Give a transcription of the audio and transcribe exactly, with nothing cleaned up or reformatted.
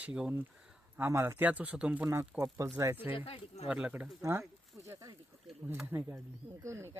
घेऊन आम्हाला त्याच ऊसातून पुन्हा वापस जायचंय वरलाकडं. हा, पूजा काढली. पूजा नाही काढली. कोण नाही.